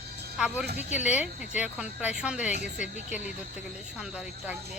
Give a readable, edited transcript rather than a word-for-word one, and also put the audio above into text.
আবার বিকেলে, যে এখন প্রায় সন্ধ্যা হয়ে গেছে, বিকেলই ধরতে গেলে সন্ধ্যার একটু আগে।